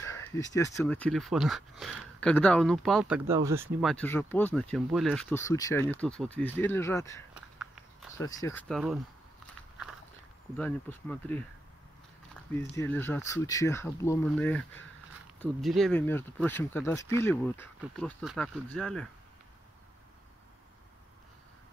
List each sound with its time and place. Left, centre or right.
0.0 s a sound: centre
0.6 s speech: centre
3.9 s speech: centre
7.3 s a sound: centre
8.2 s speech: centre
10.6 s speech: centre
12.5 s speech: centre